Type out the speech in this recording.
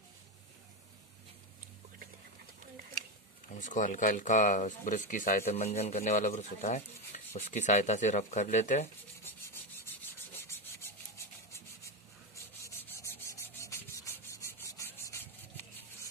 हम इसको हल्का हल्का ब्रश की सहायता, मंजन करने वाला ब्रश होता है उसकी सहायता से रब कर लेते हैं।